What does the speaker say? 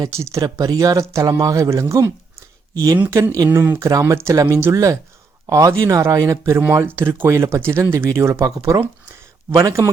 நட்சத்திர பரிகார தலமாக விளங்கும் எண்கண் என்னும் கிராமத்தில் அமைந்துள்ள ஆதிநாராயண பெருமாள் திருக்கோயிலை பற்றி தான் இந்த வீடியோவில் பார்க்க போகிறோம். வணக்கம்.